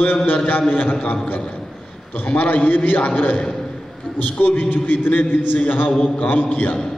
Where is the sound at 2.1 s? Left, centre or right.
Left.